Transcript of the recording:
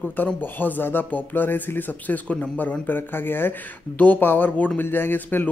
बता रहा हूँ बहुत ज़्यादा पॉपुलर है, इसीलिए सबसे इसको नंबर 1 पे रखा गया है। दो पावर बोर्ड मिल जाएंगे इसमें।